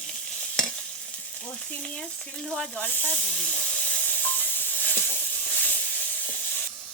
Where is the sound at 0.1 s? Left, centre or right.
Centre.